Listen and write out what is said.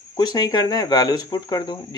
कुछ नहीं करना है, वैल्यूज पुट कर दो।